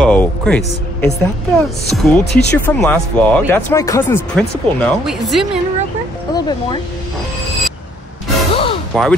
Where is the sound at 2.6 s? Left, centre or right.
Centre.